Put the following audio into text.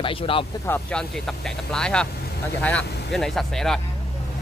7 triệu đồng, thích hợp cho anh chị tập chạy tập lái ha. Anh chị thấy nào, cái này sạch sẽ rồi.